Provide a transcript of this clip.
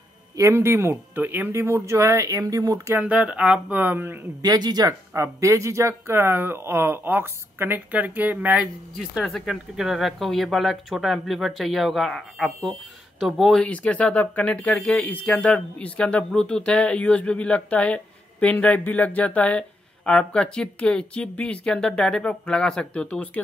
MD mode. तो MD mode जो है, MD mode के अंदर आप बेझिझक ऑक्स कनेक्ट करके, मैं जिस तरह से कनेक्ट करके रखा हूँ, ये वाला एक छोटा एम्पलीफायर चाहिए होगा आपको, तो वो इसके साथ आप कनेक्ट करके इसके अंदर ब्लूटूथ है, USB भी लगता है, पेन ड्राइव भी लग जाता है, और आपका चिप भी इसके अंदर डायरेक्ट आप लगा सकते हो। तो उसके।